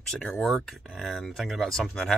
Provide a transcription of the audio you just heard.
Sitting here at work and thinking about something that happened.